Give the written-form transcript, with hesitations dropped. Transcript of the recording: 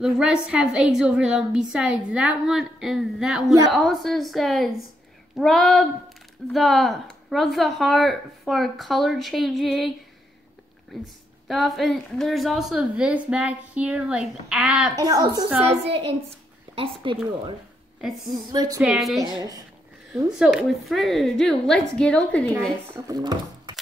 The rest have eggs over them besides that one and that one. It also says rub the heart for color changing and stuff. And there's also this back here, like apps. And it also says it in Espanol. It's Spanish. So with further ado, let's get opening this. Open this?